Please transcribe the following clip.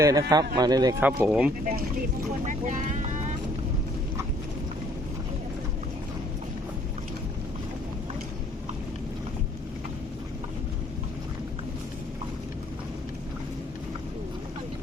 เลยนะครับ มาได้เลยครับผม สิริมงคลนะจ๊ะ